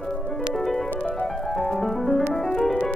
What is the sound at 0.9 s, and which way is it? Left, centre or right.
Music, left.